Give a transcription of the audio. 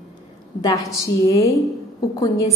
Dar-te-ei o conhecimento.